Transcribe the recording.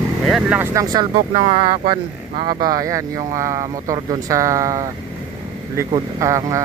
Ayan, lakas ng salbok ng kwan, mga kabayan, yung motor doon sa likod ang.